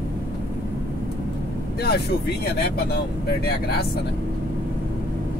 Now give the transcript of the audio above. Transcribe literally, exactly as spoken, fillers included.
Tem uma chuvinha, né, pra não perder a graça, né?